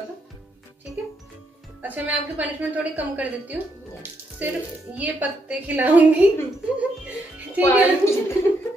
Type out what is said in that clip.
ठीक है। अच्छा, मैं आपकी पनिशमेंट थोड़ी कम कर देती हूँ, सिर्फ ये पत्ते खिलाऊंगी, ठीक है।